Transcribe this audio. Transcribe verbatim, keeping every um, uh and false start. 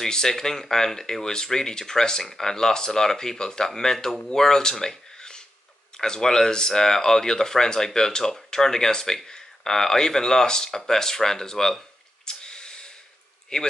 Sickening, and it was really depressing, and lost a lot of people that meant the world to me, as well as uh, all the other friends I built up turned against me. Uh, I even lost a best friend as well. He was